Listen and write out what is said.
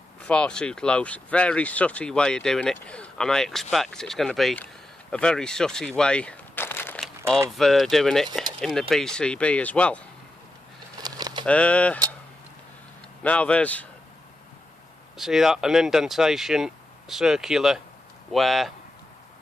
Far too close. Very sooty way of doing it, and I expect it's going to be a very sooty way of doing it in the BCB as well. Now there's, see that, an indentation circular where